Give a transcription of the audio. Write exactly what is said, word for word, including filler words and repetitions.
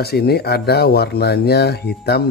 Sini ada warnanya hitam.